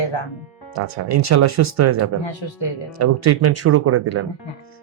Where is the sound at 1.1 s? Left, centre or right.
Right.